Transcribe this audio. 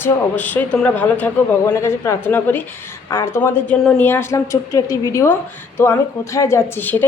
অবশ্যই তোমরা ভালো থাকো, ভগবানের কাছে প্রার্থনা করি। আর তোমাদের জন্য নিয়ে আসলাম ছোট্ট একটি ভিডিও। তো আমি কোথায় যাচ্ছি সেটাই।